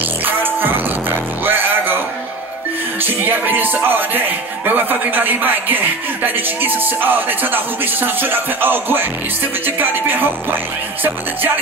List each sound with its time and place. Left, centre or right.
0.2 s music: right
3.0 s music: right
4.6 s speech: right